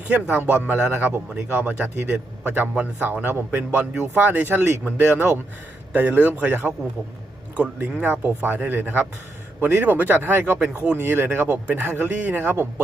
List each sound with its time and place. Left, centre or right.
0.1 s speech: right
0.8 s a man's voice: right
1.5 s speech: right
11.9 s speech: right